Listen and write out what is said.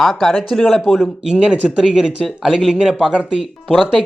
ആ കരച്ചിലുകളെ പോലും ഇങ്ങനെ ചിത്രീകരിച്ച് അല്ലെങ്കിൽ ഇങ്ങനെ പകർത്തി പുറത്തേക്ക്.